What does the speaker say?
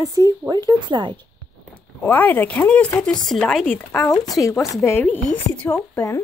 And see what it looks like. Right, I kind of just had to slide it out, so it was very easy to open.